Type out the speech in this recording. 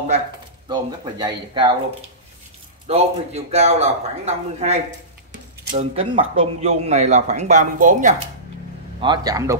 Đây, đôn rất là dày và cao luôn. Đôn thì chiều cao là khoảng 52, đường kính mặt đôn vuông này là khoảng 34 nha. Đó, chạm đục.